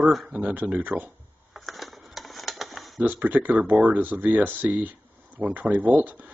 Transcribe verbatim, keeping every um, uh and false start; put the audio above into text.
And then to neutral. This particular board is a V S C one twenty volt.